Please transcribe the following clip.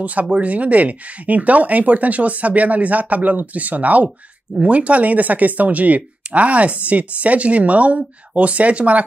O saborzinho dele. Então é importante você saber analisar a tabela nutricional, muito além dessa questão de se é de limão ou se é de maracujá.